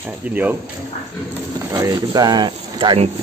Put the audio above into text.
Dinh dưỡng. Rồi chúng ta cần.